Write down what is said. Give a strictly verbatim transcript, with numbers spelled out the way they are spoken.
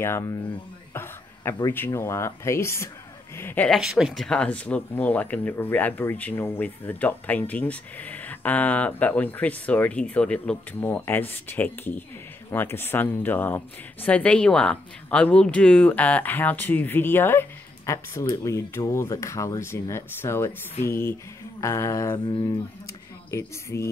Um, oh, Aboriginal art piece. It actually does look more like an Aboriginal with the dot paintings. Uh, but when Chris saw it, he thought it looked more Aztec-y, like a sundial. So there you are. I will do a how-to video. Absolutely adore the colours in it. So it's the, um, it's the